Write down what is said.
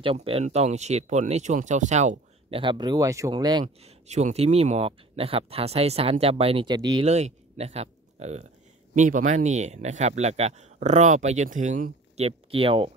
จำเป็นต้องฉีดพ่นในช่วงเช้าๆนะครับ หรือว่าช่วงแลงช่วงที่มีหมอกนะครับ ถ้าใส่สารจับใบนี่จะดีเลยนะครับ มีประมาณนี้นะครับ แล้วก็รอไปจนถึงเก็บเกี่ยว